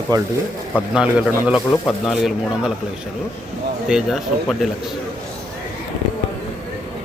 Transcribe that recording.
Quality 14,200 ఒకరు, 14,300 ఒకరు వేశారు. Teja super deluxe.